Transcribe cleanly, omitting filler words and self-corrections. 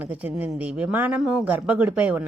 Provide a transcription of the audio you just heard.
చెందింది. విమానము గర్భగుడిపై ఉన్న.